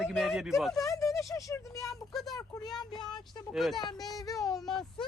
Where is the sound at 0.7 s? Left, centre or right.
Centre.